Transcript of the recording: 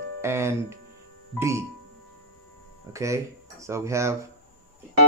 and B. Okay, so we have.